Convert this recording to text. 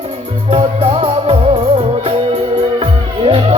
বতাবো।